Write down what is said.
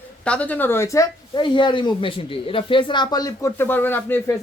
তাদের জন্য রয়েছে এই হেয়ার রিমুভ মেশিনটি। এটা ফেসের আপার লিপ করতে পারবেন আপনি, ফেস।